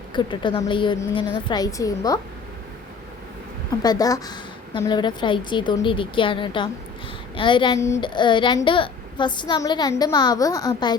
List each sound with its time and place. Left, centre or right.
0.1 s a woman's voice: centre
3.8 s a woman's voice: centre